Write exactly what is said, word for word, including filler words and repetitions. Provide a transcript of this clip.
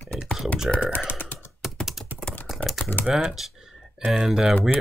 A closure like that. And uh, we